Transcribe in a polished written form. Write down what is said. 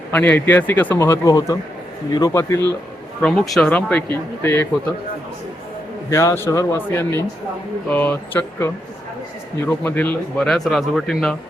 आणि ऐतिहासिक असं महत्त्व होतं. युरोपातील प्रमुख शहरांपैकी ते एक होतं. ह्या शहरवासियांनी चक्क युरोपमधील बऱ्याच राजवटींना.